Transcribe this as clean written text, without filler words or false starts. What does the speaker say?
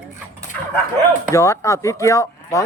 หยอดอ้าวติดเกี้ยวป๋อง